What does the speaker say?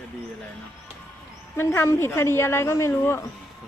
คดีอะไรเนาะ มันทำผิดคดีอะไรก็ไม่รู้